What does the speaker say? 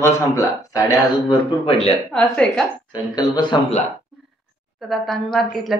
संपला, साड्या अजून भरपूर पडल्यात. असं आहे का? संकल्प संपला. तर आता आम्ही मार्केटला.